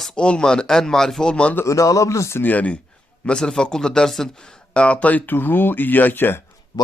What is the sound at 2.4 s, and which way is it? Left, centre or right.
Speech, left.